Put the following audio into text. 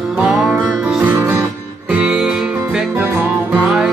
Mars. He picked up all my